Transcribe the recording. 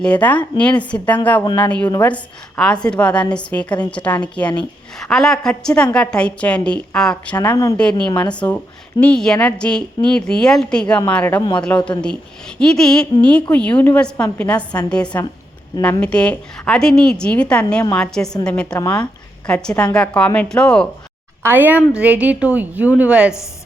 లేదా నేను సిద్ధంగా ఉన్నాను యూనివర్స్ ఆశీర్వాదాన్ని స్వీకరించటానికి అని. అలా ఖచ్చితంగా టైప్ చేయండి. ఆ క్షణం నుండే నీ మనసు, నీ ఎనర్జీ నీ రియాలిటీగా మారడం మొదలవుతుంది. ఇది నీకు యూనివర్స్ పంపిన సందేశం. నమ్మితే అది నీ జీవితాన్నే మార్చేస్తుంది మిత్రమా. ఖచ్చితంగా కామెంట్లో I am ready to universe.